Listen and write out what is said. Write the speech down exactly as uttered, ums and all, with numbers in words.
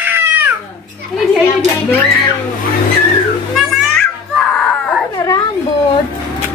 Ini dia, ini dia. Oh, kena rambut.